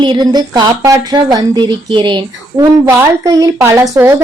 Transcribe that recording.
இருந்து காப்பாற்ற வந்திருக்கிறேன். உன் வாழ்க்கையில் பல சோதனை.